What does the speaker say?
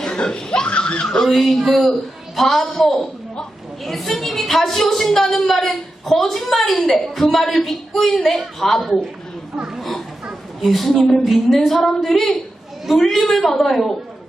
으이그 바보. 예수님이 다시 오신다는 말은 거짓말인데 그 말을 믿고 있네, 바보. 예수님을 믿는 사람들이 놀림을 받아요.